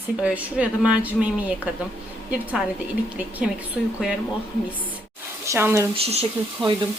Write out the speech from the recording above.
Şuraya da mercimeğimi yıkadım. Bir tane de ilikli kemik suyu koyarım. Oh mis. Canlarım, şu şekil koydum.